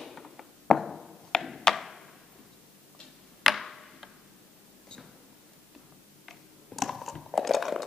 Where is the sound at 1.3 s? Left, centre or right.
Centre.